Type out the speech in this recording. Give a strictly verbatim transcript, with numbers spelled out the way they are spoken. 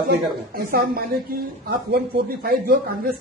नहीं करना। ऐसा हम माने कि आप एक सौ पैंतालीस जो कांग्रेस।